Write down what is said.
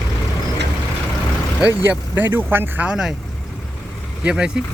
เฮ้ยเหยียบให้ดูควันขาวหน่อย เหยียบหน่อยสิ